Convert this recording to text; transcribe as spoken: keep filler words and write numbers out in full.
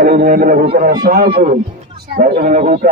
Kali ini yang dilakukan oleh Safu. Langsung melakukan.